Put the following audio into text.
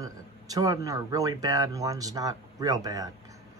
Two of them are really bad and one's not real bad.